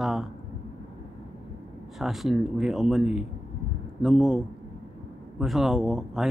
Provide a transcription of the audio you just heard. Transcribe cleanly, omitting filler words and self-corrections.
사신 우리 어머니 너무 무성하고.